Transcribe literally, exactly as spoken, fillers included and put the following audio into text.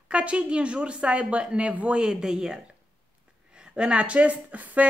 ca cei din jur să aibă nevoie de el. În acest fel,